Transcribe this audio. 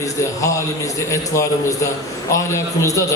Halimizde, etvarımızda, ahlakımızda da.